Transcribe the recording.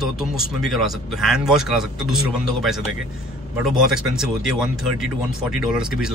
तो तुम उसमें भी करवा सकते हो, हैंड वॉश करा सकते हो दूसरे बंदों को पैसे देके, बट वो बहुत एक्सपेंसिव होती है, $130 to $140 के बीच।